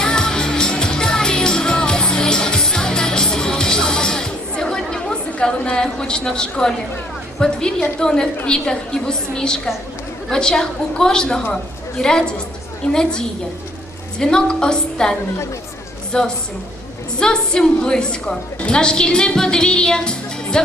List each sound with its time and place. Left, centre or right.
0.0 s music: centre
7.3 s a woman's voice: centre
16.1 s a woman's voice: centre